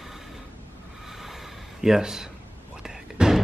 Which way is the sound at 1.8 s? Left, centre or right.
Centre.